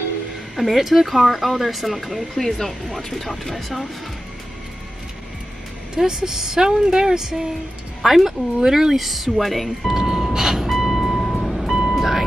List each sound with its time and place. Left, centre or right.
0.6 s speech: centre
2.3 s speech: centre
6.0 s a woman's voice: centre
8.5 s speech: centre
9.8 s music: centre
10.3 s vehicle: centre
10.7 s vehicle: centre
11.7 s vehicle: centre
12.0 s a sound: centre